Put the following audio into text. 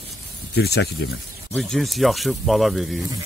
Diri çəki deməkdir. Bu cins yaxşı bala verir.